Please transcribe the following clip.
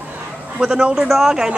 With an older dog, I